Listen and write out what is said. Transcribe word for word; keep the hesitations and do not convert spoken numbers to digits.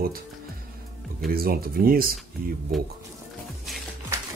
Вот по горизонту вниз и в бок.